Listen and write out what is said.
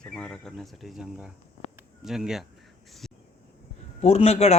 मारा करण्यासाठी जंग्या. पूर्ण गड.